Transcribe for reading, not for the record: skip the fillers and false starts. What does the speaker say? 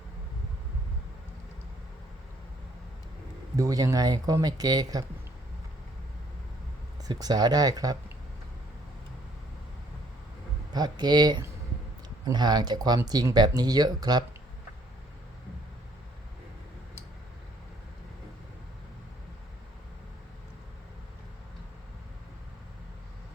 ดูยังไงก็ไม่เก๊ครับ ศึกษาได้ครับ พระเก๊ มันห่างจากความจริงแบบนี้เยอะครับ